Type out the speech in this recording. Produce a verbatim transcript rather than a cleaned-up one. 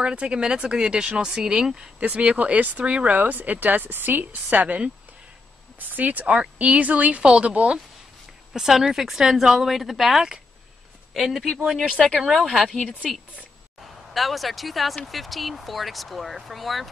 We're gonna take a minute to look at the additional seating. This vehicle is three rows. It does seat seven. Seats are easily foldable. The sunroof extends all the way to the back, and the people in your second row have heated seats. That was our two thousand fifteen Ford Explorer. For more information,